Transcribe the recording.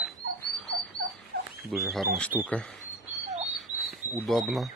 Дуже гарна штука. Удобна.